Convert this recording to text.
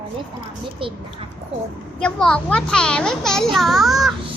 เล่นสลามไม่เป็นนะคะทุกคน อย่าบอกว่าแถไม่เป็นเหรอ?